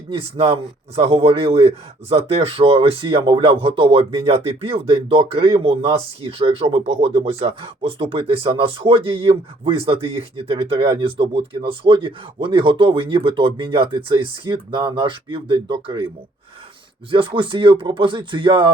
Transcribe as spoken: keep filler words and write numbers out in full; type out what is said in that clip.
Нам заговорили за те, що Росія, мовляв, готова обміняти південь до Криму на схід. Що якщо ми погодимося поступитися на сході їм, визнати їхні територіальні здобутки на сході, вони готові нібито обміняти цей схід на наш південь до Криму. В зв'язку з цією пропозицією я.